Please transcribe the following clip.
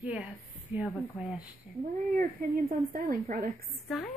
Yes, you have a question. What are your opinions on styling products? Styling?